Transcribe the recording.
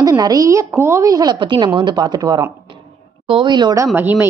நிறைய கோவில்களை பற்றி நம்ம பார்த்துட்டு வரோம். கோவிலோட மகிமை.